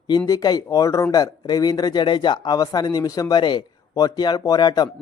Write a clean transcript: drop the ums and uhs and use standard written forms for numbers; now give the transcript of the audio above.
ഇന്ത്യക്കായി ഓൾറൗണ്ടർ രവീന്ദ്ര ജഡേജ അവസാന നിമിഷം വരെ ഒറ്റയാൾ പോരാട്ടം.